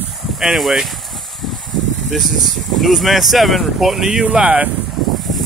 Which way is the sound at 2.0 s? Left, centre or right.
Centre.